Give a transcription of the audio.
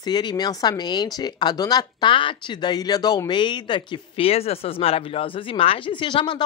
Imensamente a dona Tati da Ilha do Almeida, que fez essas maravilhosas imagens, e já mandar